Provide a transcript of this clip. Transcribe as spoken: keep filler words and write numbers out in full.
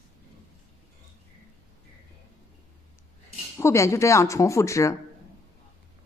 后边就这样重复织。